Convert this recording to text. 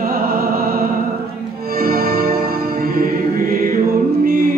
Vivir un